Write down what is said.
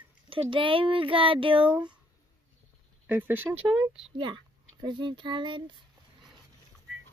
Today we gonna do a fishing challenge? Yeah, fishing challenge.